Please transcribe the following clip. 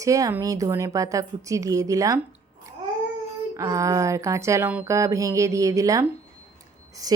আমি ধনে পাতা কুচি দিয়ে দিলাম আর কাঁচা লঙ্কা ভেঙে দিয়ে দিলাম।